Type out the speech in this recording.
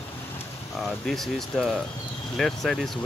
This is the left side is.